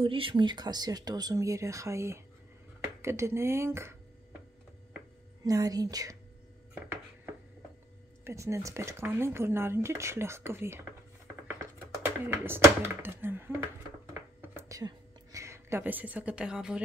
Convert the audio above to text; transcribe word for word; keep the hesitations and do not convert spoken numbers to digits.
Ուրիշ միրգ ա սիրտ ուզում երեխայի։ Կդնենք նարինջ։ Բայց նենց պետք է անենք, որ նարինջը չլխկվի։ Երևի ստեղ էլ դնեմ, հա։ Չէ։ Լավ, էս հեսա կտեղավորեմ։